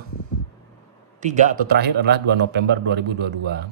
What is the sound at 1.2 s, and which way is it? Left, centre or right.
Speech, right.